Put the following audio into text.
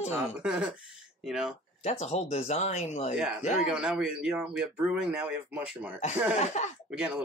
Top. You know? That's a whole design, like... Yeah, there we go. Now we have brewing, now we have mushroom art. We're getting a little